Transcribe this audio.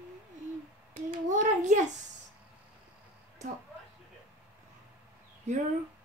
Into the water, yes! Top. You're.